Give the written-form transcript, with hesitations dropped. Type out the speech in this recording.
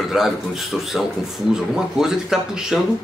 Overdrive, com distorção, com fuzz, alguma coisa que está puxando.